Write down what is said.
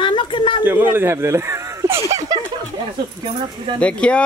Camera झाँपि देले। देखियौ।